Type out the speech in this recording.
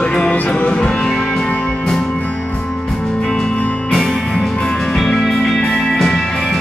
Serions heureux.